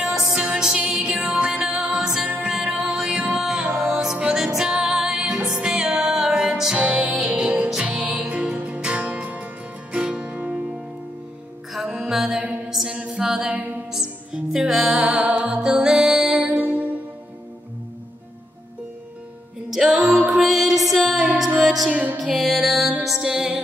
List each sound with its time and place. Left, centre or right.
0.0 s music: centre
5.9 s music: right
6.1 s music: centre
6.8 s music: right
7.7 s music: centre
11.9 s music: centre
12.9 s a capella: centre
13.5 s music: right
13.9 s music: centre
16.4 s music: right
20.0 s music: right
20.2 s music: centre